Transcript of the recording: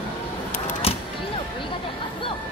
火の V 型発動。